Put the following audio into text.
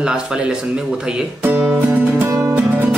Last वाले lesson में, वो था ये।